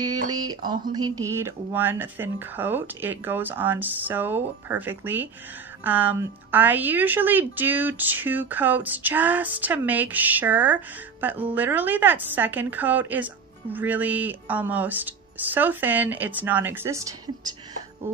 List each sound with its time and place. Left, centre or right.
0.3 s speech: centre
18.1 s speech: centre